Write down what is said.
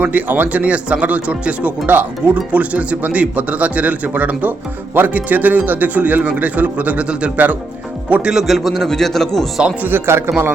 ఎటువంటి అవాంఛనీయ సంఘటనలు చోటు చేసుకోకుండా గూడూరు పోలీస్ స్టేషన్ సిబ్బంది భద్రతా చర్యలు చేపట్టడంతో వారికి చైతన్య యూత్ అధ్యక్షులు ఎల్ వెంకటేశ్వర్లు కృతజ్ఞతలు తెలిపారు. పోటీల్లో గెలుపొందిన విజేతలకు సాంస్కృతిక కార్యక్రమాల.